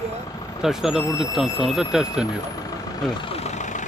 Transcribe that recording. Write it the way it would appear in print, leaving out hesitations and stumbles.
Taşlarla vurduktan sonra da ters dönüyor. Evet.